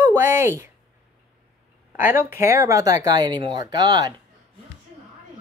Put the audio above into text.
Away! I don't care about that guy anymore. God.